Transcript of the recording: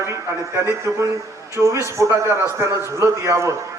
आणि त्यांनी तिकडून 24 फुटाच्या रस्त्यानं झुलत यावं.